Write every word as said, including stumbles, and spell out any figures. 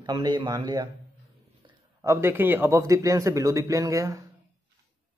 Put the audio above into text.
हमने ये मान लिया। अब देखें ये above the plane से below the plane गया।